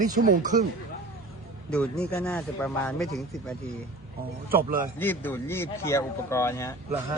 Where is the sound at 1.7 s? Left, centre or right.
Centre.